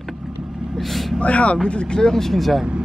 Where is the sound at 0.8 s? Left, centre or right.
Centre.